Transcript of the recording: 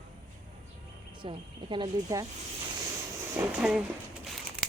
এখানে দুইটা, এখানে।